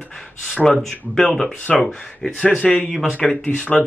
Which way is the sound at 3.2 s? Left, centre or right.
Left.